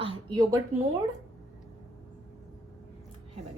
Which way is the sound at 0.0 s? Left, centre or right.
Centre.